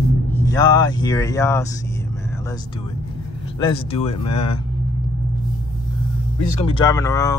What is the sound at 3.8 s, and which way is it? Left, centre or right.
Speech, left.